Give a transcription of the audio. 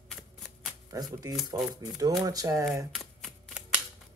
That's what these folks be doing, child.